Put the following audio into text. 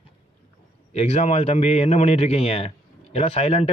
Exam hall தம்பி, என்ன பண்ணிட்டு இருக்கீங்க? எல்லாம் சைலண்ட்டாக.